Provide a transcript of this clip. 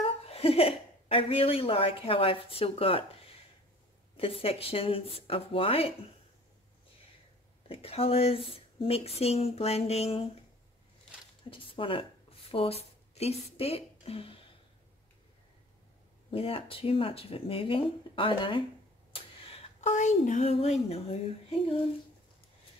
I really like how I've still got the sections of white, the colours mixing, blending. I just want to force this bit without too much of it moving. I know, I know, I know. Hang on.